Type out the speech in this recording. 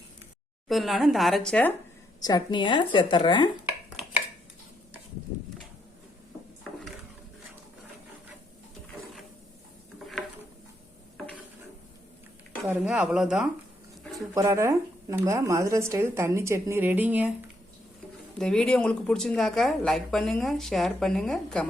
இப்போ நான் இந்த அரைச்ச சட்னியை சேர்த்துட்றேன். பாருங்கள், அவ்வளோதான். சூப்பரான நம்ம மதுரை ஸ்டைல் தண்ணி சட்னி ரெடிங்க. இந்த வீடியோ உங்களுக்கு பிடிச்சிருந்தாக்கா லைக் பண்ணுங்கள், ஷேர் பண்ணுங்கள், கமெண்ட்.